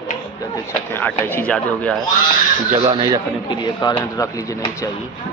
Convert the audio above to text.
देख सकते हैं अटैची ज़्यादा हो गया है, जगह नहीं रखने के लिए कह रहे हैं तो रख लीजिए, नहीं चाहिए।